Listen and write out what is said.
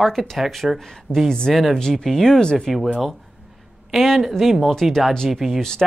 Architecture, the Zen of GPUs, if you will, and the multi-die GPU stack.